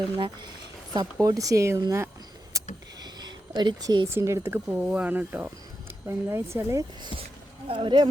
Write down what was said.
Support ചെയ്യുന്ന ഒരു ചേച്ചീന്റെ അടുത്തേക്ക് പോവുകയാണ് കേട്ടോ. അപ്പോൾ എന്താ വെച്ചാൽ അവർ.